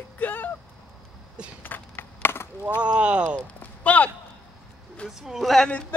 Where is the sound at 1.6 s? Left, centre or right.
Left.